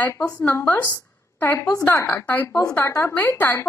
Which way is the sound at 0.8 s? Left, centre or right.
Left.